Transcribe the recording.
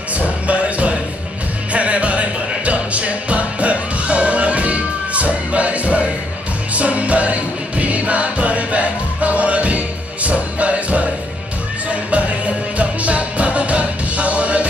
Somebody's buddy, anybody but a dumb shit my. I wanna be somebody's buddy, somebody who can be my buddy back. I wanna be somebody's buddy, somebody who don't shit my. I wanna be.